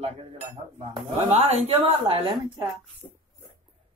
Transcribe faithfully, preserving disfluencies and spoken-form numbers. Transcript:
मार इनके मार लाए ले।